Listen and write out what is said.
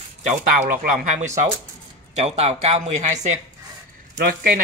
Chậu tàu lọt lòng 26, chậu tàu cao 12 cm. Rồi cây này.